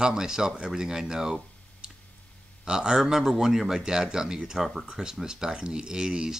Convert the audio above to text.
Taught myself everything I know. I remember one year my dad got me a guitar for Christmas back in the 80s.